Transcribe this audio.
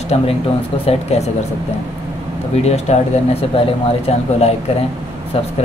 Custom ringtones को set कैसे कर सकते हैं। तो वीडियो स्टार्ट करने से पहले हमारे चैनल को लाइक करें, सब्सक्राइब।